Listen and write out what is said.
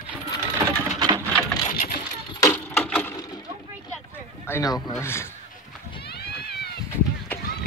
Don't break that, sir. I know.